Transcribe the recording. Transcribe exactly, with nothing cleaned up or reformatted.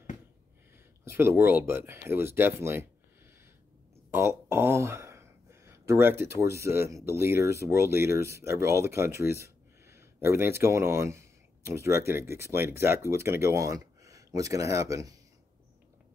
It's for the world, but it was definitely all, all directed towards the, the leaders, the world leaders, every, all the countries, everything that's going on. It was directed and explained exactly what's gonna go on, what's gonna happen.